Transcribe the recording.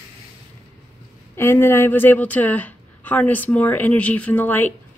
And then I was able to harness more energy from the light.